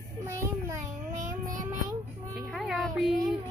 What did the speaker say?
Say hi, Aubrey.